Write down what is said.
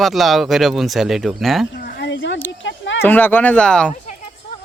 পাতলা করে বুনছে এটুক না। তোমরা কনে যাও?